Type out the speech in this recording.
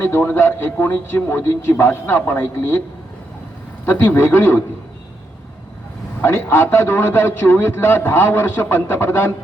2019ची मोदींची भाषणं आपण ऐकली तर ती वेगळी होती आणि आता 2024ला 10 वर्ष पंतप्रधान.